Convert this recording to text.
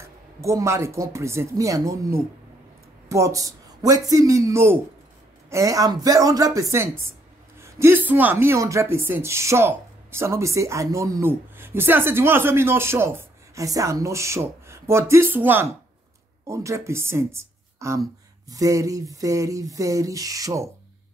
Go marry, come present. Me, I no know. But wetin me know, I'm very 100%. This one, me 100% sure. So I no be say I no know. You see, I said the one wey me not sure of. I say I'm not sure. But this one, 100%, I'm very, very, very sure.